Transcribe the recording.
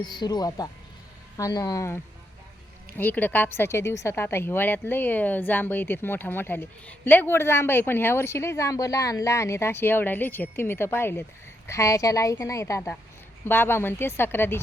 सुरू आता. आणि इकडं कापसाच्या दिवसात आता हिवाळ्यात लय जांब येतात मोठा मोठाले, लय गोड जांब आहे. पण ह्या वर्षी लय जांब लहान लहान आहेत, असे एवढालेच आहेत, तुम्ही तर पाहिलेत, खायच्या लायक नाहीत आता. बाबा म्हणते सक्रातीच्या.